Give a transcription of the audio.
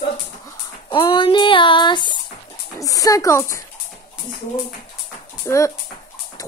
On est à 50. 10 secondes.